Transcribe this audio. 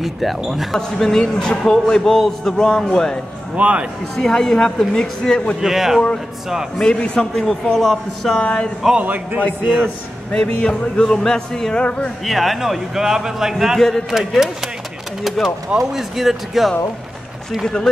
Eat that one. You've been eating Chipotle bowls the wrong way. Why? You see how you have to mix it with your fork? It sucks. Maybe something will fall off the side. Oh, like this. Like this. Yeah. Maybe a little messy or whatever. Yeah, I know. You grab it like that. You get it like this, and you go. Always get it to go, so you get the lid.